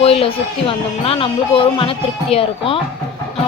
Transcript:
கோயிலை சுற்றி வந்தோம்னா நம்மளுக்கு ஒரு மன திருப்தியாக இருக்கும்.